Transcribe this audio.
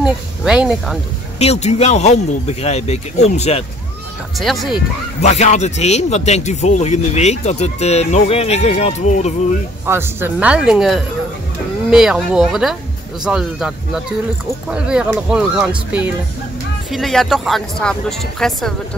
Weinig aan doen. Scheelt u wel handel, begrijp ik, omzet? Dat zeer zeker. Waar gaat het heen? Wat denkt u volgende week? Dat het nog erger gaat worden voor u? Als de meldingen meer worden, zal dat natuurlijk ook wel weer een rol gaan spelen. Viele ja doch Angst haben durch die Presse wird.